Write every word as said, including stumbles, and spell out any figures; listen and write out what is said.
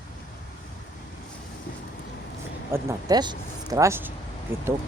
Одна теж з кращих квіток.